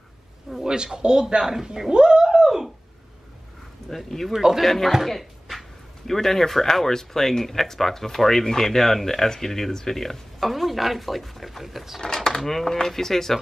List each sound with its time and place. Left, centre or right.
0.7 s speech: centre
3.9 s speech: centre
4.3 s speech: centre
4.6 s speech: centre
12.0 s speech: centre